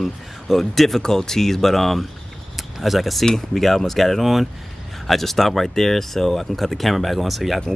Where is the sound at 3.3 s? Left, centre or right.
Centre.